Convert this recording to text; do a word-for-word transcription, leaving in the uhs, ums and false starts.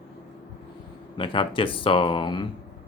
นะครับเจ็ดสอง